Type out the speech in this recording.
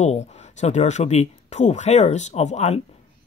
So there should be two pairs of